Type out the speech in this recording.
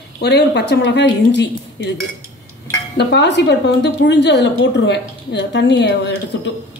ஒரே ஒரு பச்சை மிளகாய், இஞ்சி. இதுக்கு இந்த பாசி பருப்பை வந்து புழிஞ்சு அதில் போட்டுருவேன். தண்ணியை எடுத்துட்டு.